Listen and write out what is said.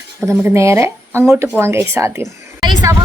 അപ്പോൾ നമുക്ക് നേരെ അങ്ങോട്ട് പോകാൻ ഗൈസ് ആദ്യം. ഗൈസ്, അപ്പോൾ.